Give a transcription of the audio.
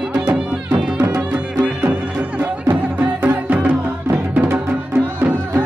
(no speech)